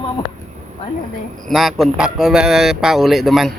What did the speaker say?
Ano di? Na-contact ko, pauli duman.